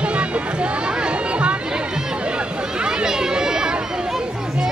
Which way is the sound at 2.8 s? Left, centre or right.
Centre.